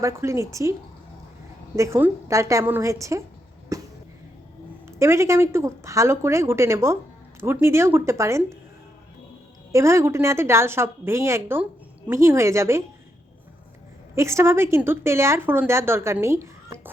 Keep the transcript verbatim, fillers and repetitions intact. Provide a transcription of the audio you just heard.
আবার খুলে নিচ্ছি। দেখুন ডালটা এমন হয়েছে। এবার এটাকে আমি একটু ভালো করে ঘুটে নেব। ঘুটনি দিয়েও ঘুটতে পারেন। এভাবে ঘুটে নেওয়াতে ডাল সব ভেঙে একদম মিহি হয়ে যাবে। এক্সট্রাভাবে কিন্তু তেলে আর ফোড়ন দেওয়ার দরকার নেই।